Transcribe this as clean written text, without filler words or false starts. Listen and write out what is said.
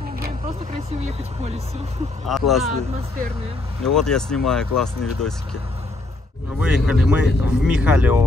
Просто красиво ехать по лесу. Классные. Да, атмосферные. И вот я снимаю классные видосики. Выехали мы в Михалево.